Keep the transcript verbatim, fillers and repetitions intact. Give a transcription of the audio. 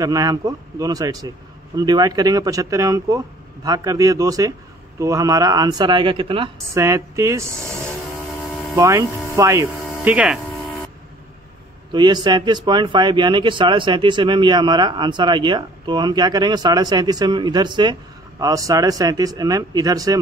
करना है हमको दोनों साइड से। हम डिवाइड करेंगे पचहत्तर एम एम को, भाग कर दिए दो से, तो हमारा आंसर आएगा कितना, सैंतीस पॉइंट फाइव, ठीक है। तो ये सैंतीस पॉइंट फाइव यानी कि साढ़े सैंतीस एम एम ये हमारा आंसर आ गया। तो हम क्या करेंगे, साढ़े सैंतीस एम एम इधर से और साढ़े सैंतीस एम एम इधर से।